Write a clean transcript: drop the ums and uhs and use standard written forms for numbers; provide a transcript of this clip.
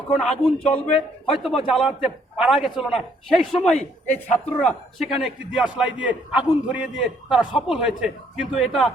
যখন আগুন জ্বলবে হয়তোবা জ্বালাতে পারা গেছিল না, সেই সময় এই ছাত্ররা সেখানে একটি দিয়াশলাই দিয়ে আগুন ধরিয়ে দিয়ে তারা সফল হয়েছে। কিন্তু এটা